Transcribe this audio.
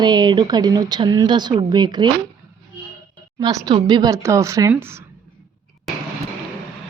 ಎರಡು ಕಡೆನೂ ಚಂದ ಸುಡ್ಬೇಕ್ರಿ, ಮಸ್ತ್ ಉಬ್ಬಿ ಬರ್ತಾವೆ ಫ್ರೆಂಡ್ಸ್.